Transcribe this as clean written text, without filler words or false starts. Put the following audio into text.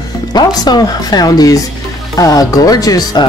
Also found these gorgeous